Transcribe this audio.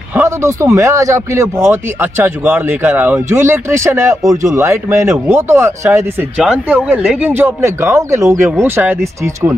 हाँ तो दोस्तों, मैं आज आपके लिए बहुत ही अच्छा जुगाड़ लेकर आया हूँ। जो इलेक्ट्रिशियन है और जो लाइटमैन है वो तो शायद इसे जानते होंगे, लेकिन जो अपने गांव के लोग हैं वो शायद इस चीज को